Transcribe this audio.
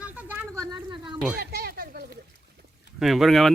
பாருங்க.